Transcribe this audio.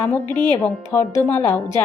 সামগ্রী এবং ফর্দমালাও।